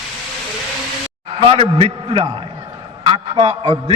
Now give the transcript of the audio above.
আত্মাৰ মৃত্যু নাই, আত্মা।